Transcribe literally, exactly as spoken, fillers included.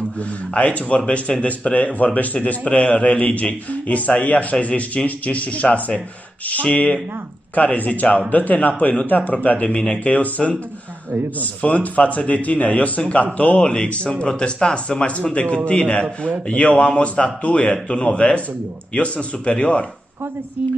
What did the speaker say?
Aici vorbește despre, vorbește despre religii. Isaia șaizeci și cinci, cinci și șase. Și care ziceau: dă-te înapoi, nu te apropia de mine, că eu sunt sfânt față de tine. Eu sunt catolic, sunt protestant, sunt mai sfânt decât tine. Eu am o statuie, tu nu o vezi? Eu sunt superior.